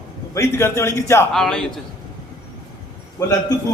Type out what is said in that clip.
பைத்துக்கு அர்த்தம் விளங்கிருச்சா? விளங்கிருச்சு. வல் அத்துஃபு.